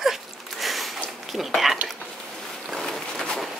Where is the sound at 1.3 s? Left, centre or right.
Centre.